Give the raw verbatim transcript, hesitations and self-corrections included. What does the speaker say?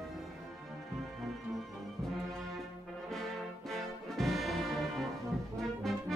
(no speech)